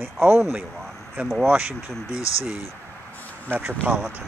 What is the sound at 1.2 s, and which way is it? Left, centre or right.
Speech, right.